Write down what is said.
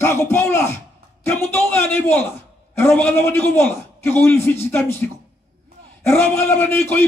Kaya ko Paula, kemudou ga na ivola. E rawa vakacava ni ko vola ke ko wili Fiji Times tiko? E rawa vakacava ni ko